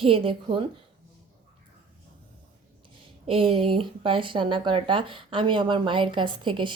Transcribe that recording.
খেয়ে দেখুন। এই পায়েস রান্না করাটা আমি আমার মায়ের কাছ থেকে।